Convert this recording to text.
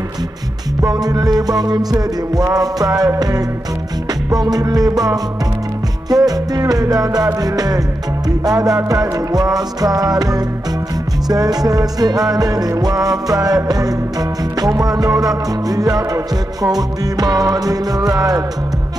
Bong diddly bong, him said him want fry egg. Bong diddly bong, get the red under the leg. The other time him want scarlet. Say, say, say, and then him want fry egg. Come on now, we a go check out the morning ride.